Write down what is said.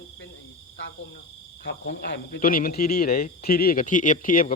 เป็นไอ้ตากลมเนาะ ครับของอ้ายมันเป็น ตัวนี้มัน TD เลย TD กับ TF TF กับ